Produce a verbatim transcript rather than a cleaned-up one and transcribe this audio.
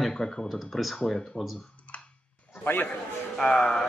как вот это происходит, отзыв. Поехали. А,